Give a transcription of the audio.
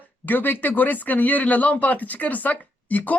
Göbekte Goretzka'nın yerine Lampard'ı çıkarırsak ikon.